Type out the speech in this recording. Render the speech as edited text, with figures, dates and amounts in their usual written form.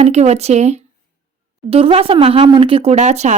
వచ్చే దుర్వాస మహామునికి కూడా చాలా.